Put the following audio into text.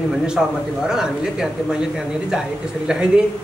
भन्ने सहमति भएर हामीले त्यहाँ मैले त्यहाँनिर जाएँ, त्यसरी लेखाइदिएँ।